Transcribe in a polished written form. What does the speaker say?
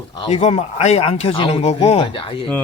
이건 아예 안 켜지는 거고. 그러니까 이제 아예.